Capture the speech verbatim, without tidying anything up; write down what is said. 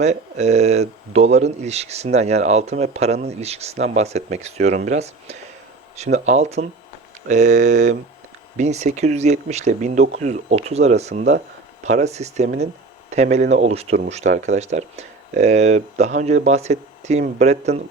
Ve e, doların ilişkisinden, yani altın ve paranın ilişkisinden bahsetmek istiyorum biraz. Şimdi altın e, bin sekiz yüz yetmiş ile bin dokuz yüz otuz arasında para sisteminin temelini oluşturmuştu arkadaşlar. E, daha önce bahsettiğim Bretton